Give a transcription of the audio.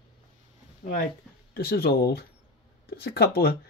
All right, this is old. There's a couple of